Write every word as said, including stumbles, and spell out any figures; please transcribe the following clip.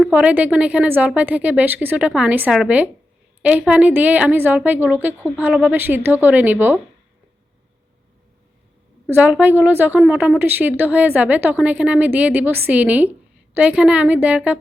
পরে দেখবেন এখানে জলপাই থেকে বেশ কিছুটা পানি ছাড়বে। এই পানি দিয়ে আমি জলপাইগুলোকে খুব ভালোভাবে সিদ্ধ করে নিব। জলপাইগুলো যখন মোটামুটি সিদ্ধ হয়ে যাবে তখন এখানে আমি দিয়ে দিব চিনি। তো এখানে আমি দেড় কাপ।